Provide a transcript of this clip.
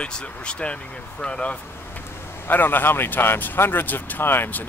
That we're standing in front of, I don't know how many times, hundreds of times, and